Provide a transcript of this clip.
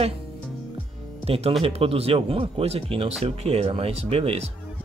Tentando reproduzir alguma coisa aqui, não sei o que era, mas beleza.